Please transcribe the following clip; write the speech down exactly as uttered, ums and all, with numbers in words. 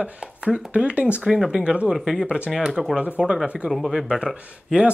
Full tilting screen அப்படிங்கிறது ஒரு பெரிய பிரச்சனையாக இருக்கக்கூடாது. ஃபோட்டோகிராஃபிக்கு ரொம்பவே பெட்டர். ஏன்?